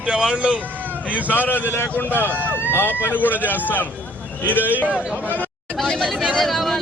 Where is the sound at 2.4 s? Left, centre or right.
Right.